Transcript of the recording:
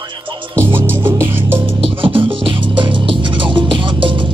Going through the back, but I gotta step back. Give it on the.